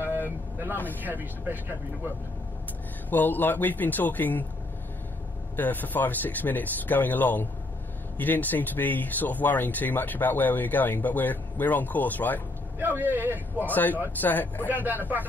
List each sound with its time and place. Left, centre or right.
1.0 s a man's voice: right
3.1 s speech: left
5.6 s speech: left
12.7 s a man's voice: right
13.7 s speech: left
14.7 s a man's voice: right